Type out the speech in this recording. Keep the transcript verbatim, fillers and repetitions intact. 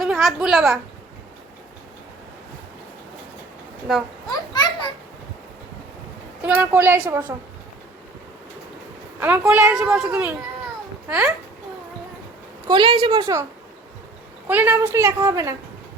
তুমি হাত বুলাবা। দাও, তুমি আমার কোলে এসে বসো, আমার কোলে এসে বসো তুমি। হ্যাঁ, কোলে এসে বসো, কোলে না বসলে লেখা হবে না।